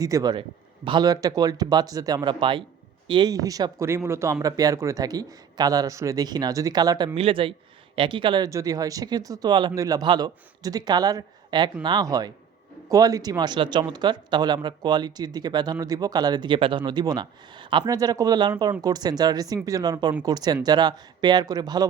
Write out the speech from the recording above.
দিতে পারে, ভালো একটা কোয়ালিটি বাচ্চা যাতে আমরা পাই, এই হিসাব করেই মূলত আমরা পেয়ার করে থাকি। কালার আসলে দেখি না। যদি কালারটা মিলে যায়, একই কালারের যদি হয়, সেক্ষেত্রে তো আলহামদুলিল্লাহ ভালো। যদি কালার এক না হয়, কোয়ালিটি মাশাআল্লাহ চমৎকার, তাহলে আমরা কোয়ালিটির দিকে প্রাধান্য দিব, কালারের দিকে প্রাধান্য দিব না। আপনারা যারা কবুতর লালন পালন করছেন, যারা রেসিং পিজন লালন পালন করছেন, যারা পেয়ার করে ভালো।